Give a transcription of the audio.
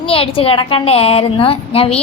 അടിച്ച് കിടക്കണ്ടായിരുന്നു. ഞാൻ.